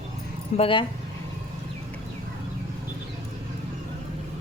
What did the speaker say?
बघा.